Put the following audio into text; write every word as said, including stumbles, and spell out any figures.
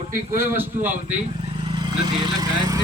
ખોટી કોઈ વસ્તુ આવતી નથી. એટલે ગાયત્રી.